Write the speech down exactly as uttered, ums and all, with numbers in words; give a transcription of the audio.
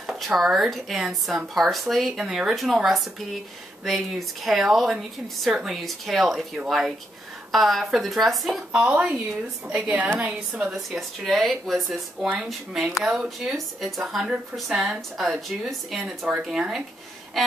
Chard and some parsley. In the original recipe, they use kale, and you can certainly use kale if you like. Uh, for the dressing, all I used, again, I used some of this yesterday, was this orange mango juice. It's a hundred percent uh, juice and it's organic.